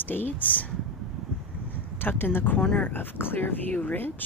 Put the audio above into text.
States, tucked in the corner of Clearview Ridge.